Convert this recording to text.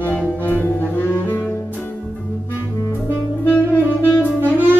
(no speech)